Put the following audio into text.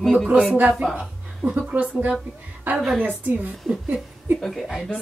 Umecross ngapi? Far. Umecross ngapi? Other than ya Steve. Okay, I don't.